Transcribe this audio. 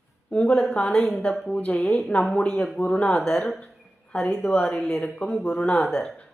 உங்களுக்கான இந்த பூஜையை நம்முடைய குருநாதர், ஹரித்வாரில் இருக்கும் குருநாதர்.